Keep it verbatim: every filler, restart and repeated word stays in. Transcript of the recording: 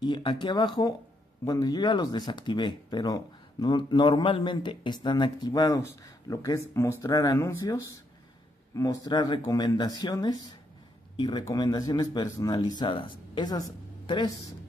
Y aquí abajo, bueno, yo ya los desactivé, pero no, normalmente están activados lo que es mostrar anuncios, mostrar recomendaciones y recomendaciones personalizadas. Esas tres.